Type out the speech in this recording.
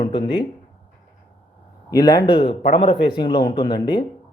ఉంటుంది. ఈ ల్యాండ్ పడమర ఫేసింగ్లో ఉంటుందండి.